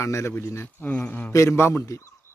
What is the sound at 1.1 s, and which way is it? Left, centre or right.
Speech, left.